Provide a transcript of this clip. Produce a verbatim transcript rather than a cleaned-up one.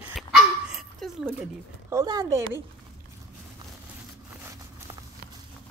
Just look at you. Hold on, baby.